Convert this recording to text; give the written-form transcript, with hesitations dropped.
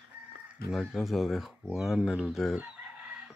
La casa de Juan el de.